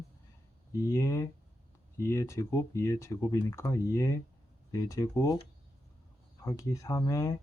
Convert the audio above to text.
2의 2의 제곱 2의 제곱이니까 2의 4제곱 곱하기 3의.